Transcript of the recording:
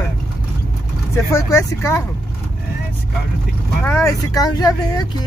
Você foi com esse carro? É, esse carro já tem 4 Ah, esse carro já veio aqui.